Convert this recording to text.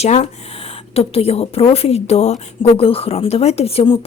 Тобто його профіль до Google Chrome. Давайте в цьому.